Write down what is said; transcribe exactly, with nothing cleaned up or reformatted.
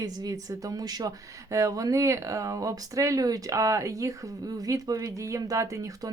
Звідси, тому що е, вони е, обстрілюють, а їх відповіді їм дати ніхто.